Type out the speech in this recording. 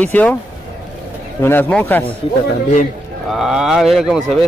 Inicio de unas monjas. Monjita también. Ah, mira cómo se ve.